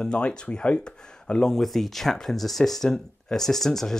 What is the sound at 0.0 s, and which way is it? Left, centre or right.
Speech, centre.